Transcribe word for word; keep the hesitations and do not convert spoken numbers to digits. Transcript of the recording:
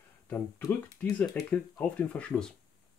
Dann drückt diese Ecke auf den Verschluss.